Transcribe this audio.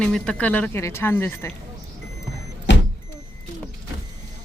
निमित्त कलर केले, छान दिसते.